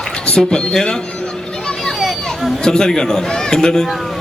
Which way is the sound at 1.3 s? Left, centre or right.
Centre.